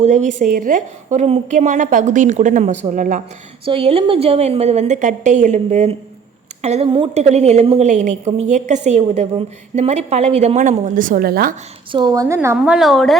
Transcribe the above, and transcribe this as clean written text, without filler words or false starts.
உதவி செய்கிற ஒரு முக்கியமான பகுதின்னு கூட நம்ம சொல்லலாம். ஸோ எலும்பு ஜவ்வு என்பது வந்து கட்டை எலும்பு அல்லது மூட்டுகளின் எலும்புகளை இணைக்கும், இயக்க செய்ய உதவும், இந்த மாதிரி பல விதமாக நம்ம வந்து சொல்லலாம். ஸோ வந்து நம்மளோட.